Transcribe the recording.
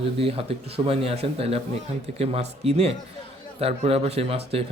যদি হাতে একটু সময় নিয়ে আসেন তাহলে আপনি এখান থেকে মাছ কিনে তারপরে আবার সেই মাছটা।